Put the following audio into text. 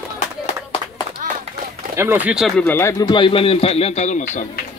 Em lo future blo yupla, laip blo yupla, yupla nidim land title na save.